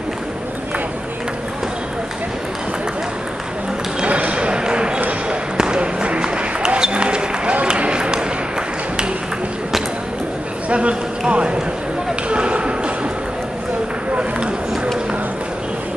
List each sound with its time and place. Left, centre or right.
4.0 s basketball bounce: right
7.6 s run: right
10.7 s a sound: right
12.3 s basketball bounce: right